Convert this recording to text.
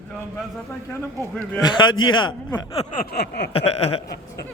Ya ben zaten kendim kokuyum ya. Hadi ya.